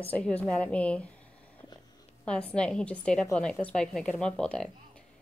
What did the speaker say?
So he was mad at me last night. He just stayed up all night. That's why I couldn't get him up all day.